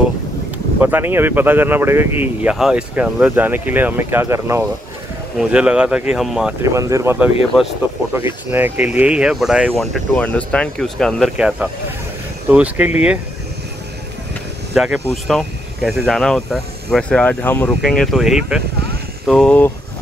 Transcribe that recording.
पता नहीं, अभी पता करना पड़ेगा कि यहाँ इसके अंदर जाने के लिए हमें क्या करना होगा। मुझे लगा था कि हम मातृ मंदिर मतलब ये बस तो फ़ोटो खींचने के लिए ही है, but I wanted to understand कि उसके अंदर क्या था। तो उसके लिए जाके पूछता हूँ कैसे जाना होता है। वैसे आज हम रुकेंगे तो यहीं पे, तो।